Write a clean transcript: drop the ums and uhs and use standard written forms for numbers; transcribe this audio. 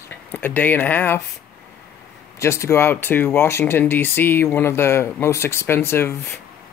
A day and a half just to go out to Washington, D.C., one of the most expensive